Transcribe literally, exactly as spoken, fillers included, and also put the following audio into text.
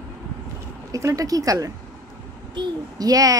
এই কালারটা কি কালার? ইয়ে।